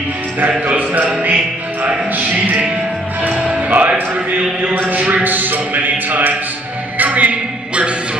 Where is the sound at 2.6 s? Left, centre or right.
Right.